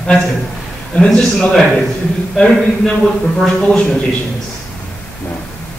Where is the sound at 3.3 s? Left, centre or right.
Centre.